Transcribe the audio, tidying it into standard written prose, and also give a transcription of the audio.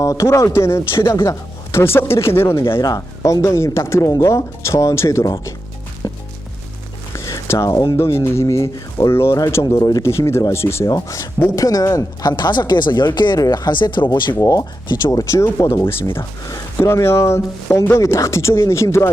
돌아올 때는 최대한 그냥 덜썩 이렇게 내려오는 게 아니라 엉덩이 힘 딱 들어온 거 천천히 돌아올게. 자, 엉덩이 있는 힘이 얼얼할 정도로 이렇게 힘이 들어갈 수 있어요. 목표는 한 5개에서 10개를 한 세트로 보시고 뒤쪽으로 쭉 뻗어 보겠습니다. 그러면 엉덩이 딱 뒤쪽에 있는 힘 들어와.